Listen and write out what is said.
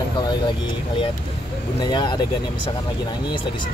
Kalau lagi ngelihat bundanya adegannya misalkan lagi nangis, lagi sedih.